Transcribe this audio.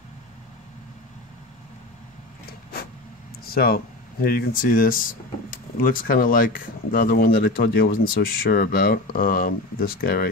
So here you can see this. It looks kind of like the other one that I told you I wasn't so sure about. This guy right